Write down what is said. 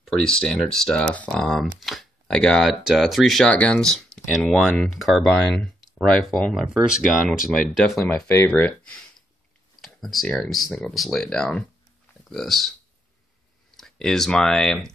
Pretty standard stuff. I got 3 shotguns and 1 carbine rifle. My first gun, which is definitely my favorite. Let's see here, I just think I'll just lay it down like this, is my